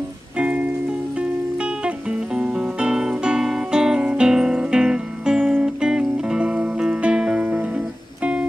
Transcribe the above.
(no speech)